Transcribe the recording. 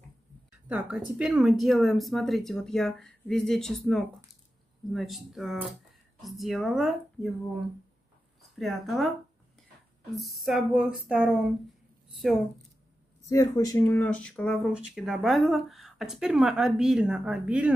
Так, а теперь мы делаем, смотрите, вот я везде чеснок, значит, сделала, его спрятала с обоих сторон. Все. Сверху еще немножечко лаврушечки добавила. А теперь мы обильно, обильно.